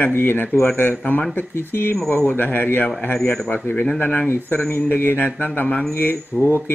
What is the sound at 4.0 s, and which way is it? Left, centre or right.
Speech, left.